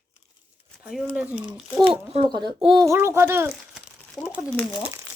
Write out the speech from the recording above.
바이올렛은 오, 홀로카드. 오, 홀로카드. 홀로카드는 뭐야?